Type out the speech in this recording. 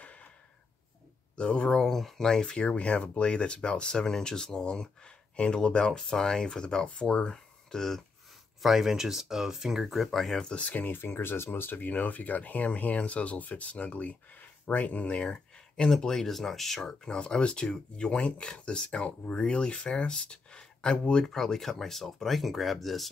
The overall knife here, we have a blade that's about 7 inches long, handle about 5 with about 4 to 5 inches of finger grip. I have the skinny fingers, as most of you know. If you got ham hands, those will fit snugly right in there. And the blade is not sharp. Now, if I was to yoink this out really fast, I would probably cut myself, but I can grab this.